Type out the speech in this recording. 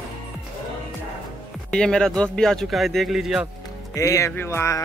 ये मेरा दोस्त भी आ चुका है, देख लीजिए आप। Hey everyone.